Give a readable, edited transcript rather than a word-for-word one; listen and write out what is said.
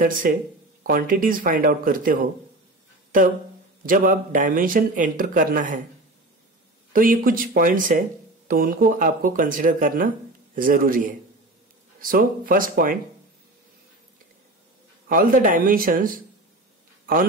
से quantities find out करते हो, तब जब आप डायमेंशन एंटर करना है तो ये कुछ पॉइंट्स है, तो उनको आपको कंसिडर करना जरूरी है। So first point, all the dimensions on